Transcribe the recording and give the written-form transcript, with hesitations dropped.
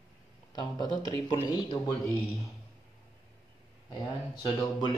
Tama ba to? Triple A, double A. Ayan. So, double